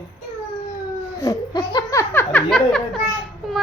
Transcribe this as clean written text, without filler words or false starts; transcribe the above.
अरे येडं आहे काय तू?